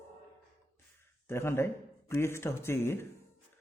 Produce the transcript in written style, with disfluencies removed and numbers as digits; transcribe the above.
তো এখানটায় two extra হচ্ছে এ।